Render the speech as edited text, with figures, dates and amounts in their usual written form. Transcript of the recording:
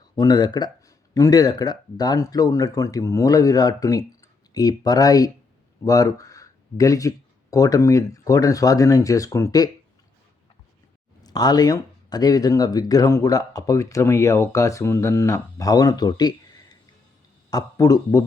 ఉన్నది అక్కడ, ఉండేది అక్కడ. దాంట్లో ఉన్నటువంటి మూల విరాట్టుని ఈ పరాయి వారు గెలిచి కోటని స్వాధీనం చేసుకుంటే ఆలయం అదేవిధంగా విగ్రహం కూడా అపవిత్రమయ్యే అవకాశం ఉందన్న భావనతోటి అప్పుడు.